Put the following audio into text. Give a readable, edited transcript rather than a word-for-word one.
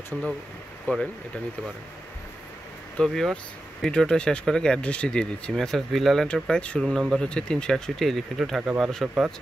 পছন্দ করেন এটা নিতে পারেন। তো ভিউয়ার্স, ভিডিওটা শেষ করার আগে অ্যাড্রেসটি দিয়ে দিচ্ছি। Messrs Billal enterprise, showroom number হচ্ছে 361, এলিফেন্ট, ঢাকা 1205।